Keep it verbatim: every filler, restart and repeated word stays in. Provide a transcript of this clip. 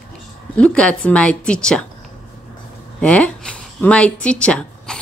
Look at my teacher. Eh? My teacher.